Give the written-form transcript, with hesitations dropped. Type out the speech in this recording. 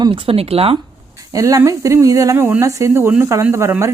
Mix பண்ணிக்கலாம். எல்லாமே திரும்பி இது எல்லாமே ஒன்றா சேர்ந்து ஒன்று கலந்து வர மாதிரி.